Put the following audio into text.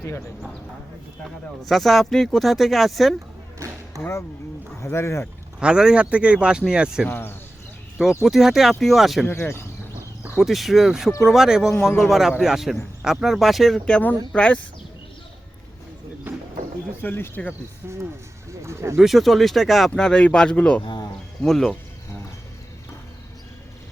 চাচা, আপনি কোথা থেকে আসছেন? আমরা হাজারিহাট। হাজারিহাট থেকে এই বাস নিয়ে আসছেন। তো প্রতি হাটে আপনিও আসেন? প্রতি শুক্রবার এবং মঙ্গলবার আপনি আসেন। আপনার বাসের কেমন প্রাইস? 240 টাকা পিস। 240 টাকা আপনার এই বাসগুলো মূল্য। হ্যাঁ।